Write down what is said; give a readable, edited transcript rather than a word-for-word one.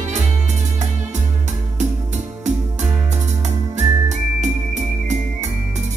(no speech)